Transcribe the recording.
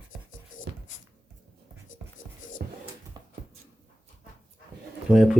그럼 F.